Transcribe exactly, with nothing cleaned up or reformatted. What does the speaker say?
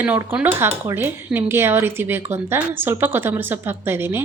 ನೋಡಿಕೊಂಡು ಹಾಕ್ಕೊಳ್ಳಿ, ನಿಮಗೆ ಯಾವ ರೀತಿ ಬೇಕು ಅಂತ. ಸ್ವಲ್ಪ ಕೊತ್ತಂಬರಿ ಸೊಪ್ಪು ಹಾಕ್ತಾಯಿದ್ದೀನಿ.